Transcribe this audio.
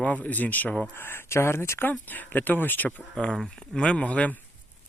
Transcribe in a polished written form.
З іншого чагарничка, для того, щоб ми могли.